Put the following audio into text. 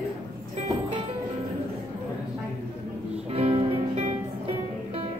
(no speech)